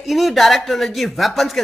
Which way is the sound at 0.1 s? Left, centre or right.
Centre.